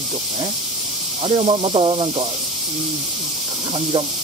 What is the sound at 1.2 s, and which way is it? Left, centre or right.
Speech, right.